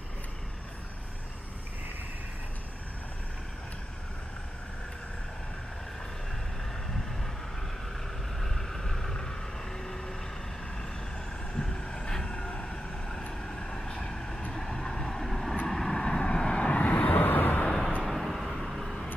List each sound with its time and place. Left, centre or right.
8.4 s vehicle: centre
11.5 s vehicle: centre; by 17.6 s left
17.6 s vehicle: centre